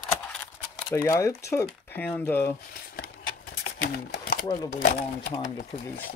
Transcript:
But yeah, it took Panda an incredibly long time to produce